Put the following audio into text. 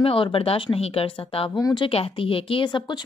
मैं और बर्दाश्त नहीं कर सकता। वो मुझे कहती है कि ये सब कुछ।